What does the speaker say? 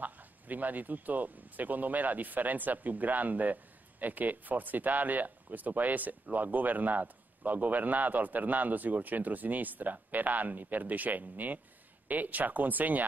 Ma prima di tutto, secondo me la differenza più grande è che Forza Italia questo paese lo ha governato alternandosi col centro-sinistra per anni, per decenni, e ci ha consegnato.